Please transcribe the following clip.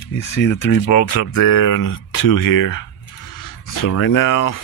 You see the three bolts up there and two here. So right now,